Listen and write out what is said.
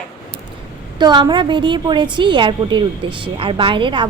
তো আমরা বেরিয়ে পড়েছি এয়ারপোর্টের উদ্দেশ্যে। আর বাইরের।